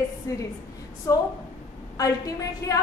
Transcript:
Series. So ultimately आप